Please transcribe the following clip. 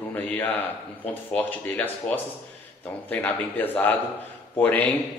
Bruno aí, um ponto forte dele é as costas, então treinar bem pesado, porém